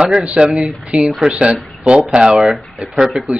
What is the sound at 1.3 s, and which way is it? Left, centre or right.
Speech, right.